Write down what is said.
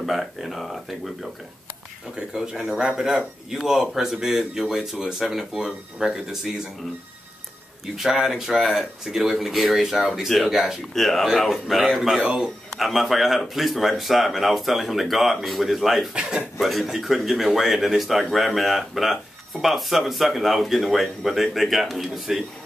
Quarterback, and I think we'll be okay. Okay, Coach, and to wrap it up, you all persevered your way to a 7-4 record this season. Mm-hmm. You tried and tried to get away from the Gatorade shower, but they still got you. Yeah, I was. Did they ever get old? Matter of fact, I had a policeman right beside me, and I was telling him to guard me with his life, but he couldn't get me away, and then they started grabbing me. But for about 7 seconds, I was getting away, but they got me, you can see.